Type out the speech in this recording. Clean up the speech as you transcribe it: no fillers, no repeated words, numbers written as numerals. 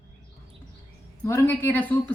முருங்கைக்கீரை சூப்பு.